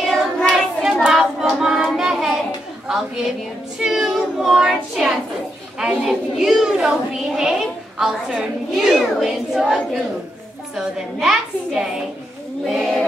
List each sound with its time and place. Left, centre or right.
0.0 s child singing: centre
1.0 s hands: centre
3.8 s child singing: centre
5.0 s a sound: centre
5.8 s a woman's voice: centre